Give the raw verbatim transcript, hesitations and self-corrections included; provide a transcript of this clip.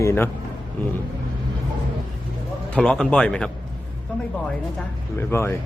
นี่เนาะอืม ทะเลาะกันบ่อยไหมครับ ก็ไม่บ่อยนะจ๊ะ ไม่บ่อย